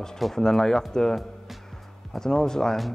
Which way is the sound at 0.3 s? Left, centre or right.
Centre.